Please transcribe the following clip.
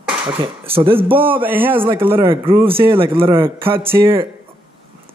Okay, so this bulb, it has like a little grooves here, like a little cuts here.